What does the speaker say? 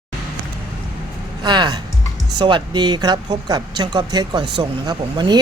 สวัสดีครับพบกับช่างก๊อฟ test ก่อนส่งนะครับผมวันนี้